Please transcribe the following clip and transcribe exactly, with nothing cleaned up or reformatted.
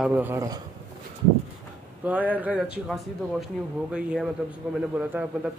तो हाँ यार गाइस अच्छी खासी तो रोशनी हो गई है, मतलब उसको मैंने बोला था मतलब।